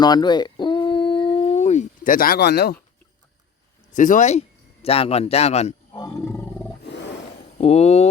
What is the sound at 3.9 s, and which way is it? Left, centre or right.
Speech, left.